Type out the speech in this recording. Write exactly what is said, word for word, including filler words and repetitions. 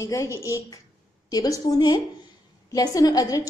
ये एक टेबलस्पून है। लहसुन और अदरक।